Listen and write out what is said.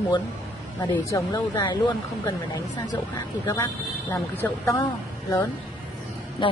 Muốn mà để trồng lâu dài luôn, không cần phải đánh sang chậu khác thì các bác làm một cái chậu to lớn. Đây.